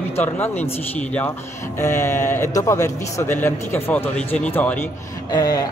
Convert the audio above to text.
Tornando in Sicilia e dopo aver visto delle antiche foto dei genitori,